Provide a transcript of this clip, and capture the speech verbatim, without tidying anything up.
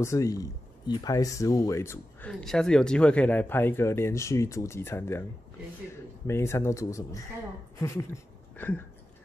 不是以以拍食物为主，嗯，下次有机会可以来拍一个连续煮几餐这样，连续煮，每一餐都煮什么？加油！